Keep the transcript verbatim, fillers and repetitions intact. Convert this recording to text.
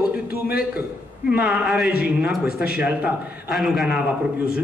Tutto me. Ma a regina questa scelta a non ganava proprio.